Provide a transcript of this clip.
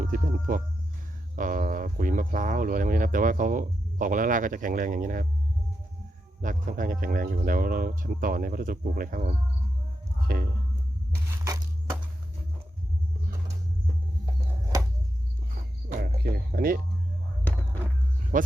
ที่เป็นพวก ขุยมะพร้าวหรืออะไรพวกนี้นะครับ แต่ว่าเขาออกมาแล้วรากก็จะแข็งแรงอย่างนี้นะครับ รากค่อนข้างจะแข็งแรงอยู่แล้วเราชำต่อในวัสดุปลูกเลยครับผม โอเค โอเคอันนี้